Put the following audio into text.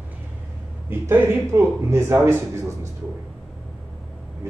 I taj ripple ne zavisi od izlazne struje.